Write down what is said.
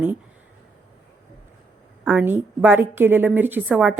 आणि बारीक केलेलं मिरचीचं वाटण.